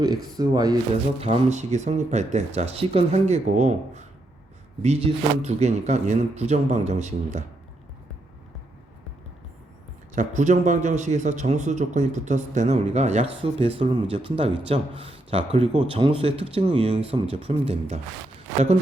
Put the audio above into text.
X, Y에 대해서 다음 식이 성립할 때, 자, 식은 한 개고 미지수는 두 개니까 얘는 부정방정식입니다. 자, 부정방정식에서 정수 조건이 붙었을 때는 우리가 약수 배수로 문제 푼다고 했죠. 자, 그리고 정수의 특징을 이용해서 문제 풀면 됩니다. 자, 근데